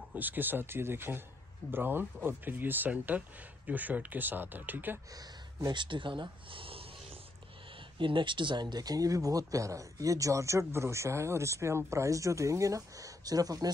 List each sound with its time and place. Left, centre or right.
0.1 s speech: right
5.1 s speech: right
8.5 s speech: right